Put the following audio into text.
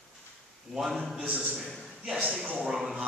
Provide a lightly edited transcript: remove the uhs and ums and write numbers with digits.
One businessman. Yes, they call Roman